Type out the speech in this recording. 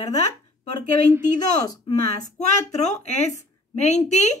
¿Verdad? Porque 22 más 4 es 20.